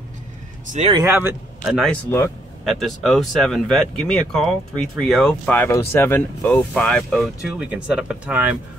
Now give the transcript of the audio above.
So there you have it, a nice look at this 07 Vette. Give me a call, 330-507-0502. We can set up a time.